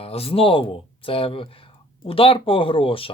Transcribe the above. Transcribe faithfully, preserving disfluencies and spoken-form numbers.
Знову, це удар по грошам.